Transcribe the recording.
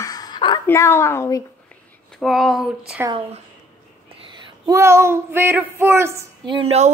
Now are we to our hotel? Well, Vader Force, you know.